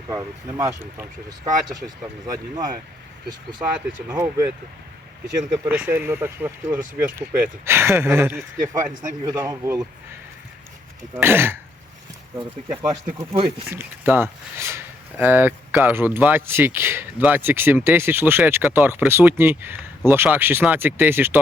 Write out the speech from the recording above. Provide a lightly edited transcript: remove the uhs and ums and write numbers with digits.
Кажуть, нема що там щось скаче, щось там на задні ноги, щось кусати чи ногу бити. Кичинка пересильно, так що хотіла вже собі аж купити. Кажуть, таке файне з нами вдома було. Я кажу, таке хочете, купуєте собі. Так. Кажу, 20, 27 тисяч лошечка, торг присутній. Лошак 16 тисяч, торг.